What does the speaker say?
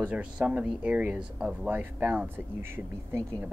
Those are some of the areas of life balance that you should be thinking about.